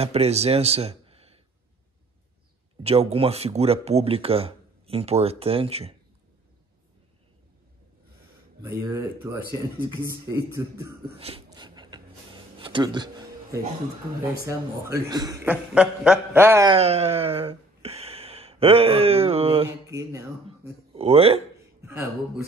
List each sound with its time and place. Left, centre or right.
0.0 s speech: centre
2.8 s a man's voice: centre
8.6 s a man's voice: centre
9.8 s a sound: centre
14.4 s a man's voice: centre